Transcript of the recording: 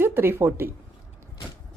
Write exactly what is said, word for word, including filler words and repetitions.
Three forty.